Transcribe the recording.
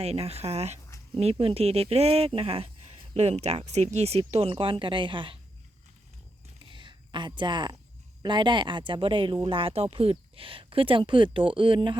นะคะ มีพื้นที่เล็กๆนะคะ เริ่มจาก10-20ต้นก้อนก็ได้ค่ะ อาจจะ รายได้อาจจะบ่ได้หรูหราต่อพืช คือจังพืชตัวอื่นนะคะ